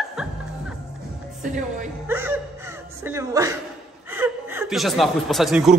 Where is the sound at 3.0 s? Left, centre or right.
Centre.